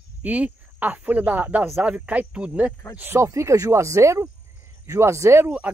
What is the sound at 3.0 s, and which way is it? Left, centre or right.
Speech, right.